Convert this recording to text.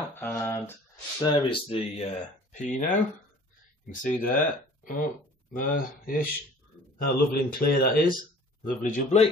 And there is the Pinot. You can see there, oh, there-ish. How lovely and clear that is. Lovely jubbly.